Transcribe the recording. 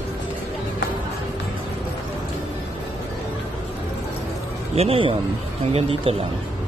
Yun na yun. Hanggang dito lang.